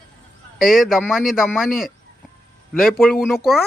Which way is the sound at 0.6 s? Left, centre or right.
Centre.